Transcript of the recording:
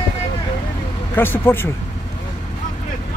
Kad ste počeli?